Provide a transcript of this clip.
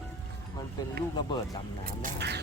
มันเป็นลูกระเบิดดำน้ำได้